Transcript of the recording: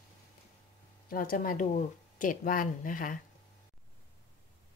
เราจะมาดู 7 วันนะคะ